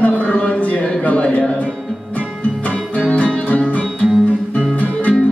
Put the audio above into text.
На фронте говорят.